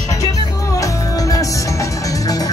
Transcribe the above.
Και με πονάς.